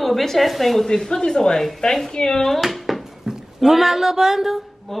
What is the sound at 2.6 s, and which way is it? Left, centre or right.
Dishes, centre.